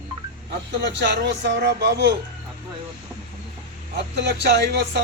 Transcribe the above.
10,60,000 Babu. 10,50,000.